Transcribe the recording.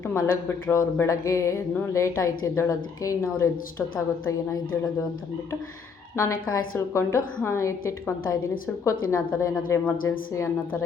ಮಲಗಿಬಿಟ್ರು ಅವ್ರು. ಬೆಳಗ್ಗೆನೂ ಲೇಟ್ ಆಯಿತು ಎದ್ದೇಳೋದಕ್ಕೆ. ಇನ್ನು ಅವ್ರು ಎಷ್ಟೊತ್ತಾಗುತ್ತೋ ಏನೋ ಎದ್ದೇಳೋದು ಅಂತಂದ್ಬಿಟ್ಟು ನಾನೇ ಕಾಯಿ ಸುಲ್ಕೊಂಡು ಎತ್ತಿಟ್ಕೊತಾ ಇದ್ದೀನಿ. ಸುಲ್ಕೋತೀನಿ ಆ ಥರ ಏನಾದರೂ ಎಮರ್ಜೆನ್ಸಿ ಅನ್ನೋ ಥರ.